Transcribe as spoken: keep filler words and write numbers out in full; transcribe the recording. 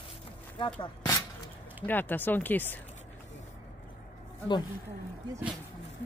Gata. Gata, s-au închis. Bun.